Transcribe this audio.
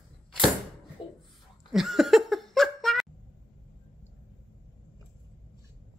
Oh, fuck.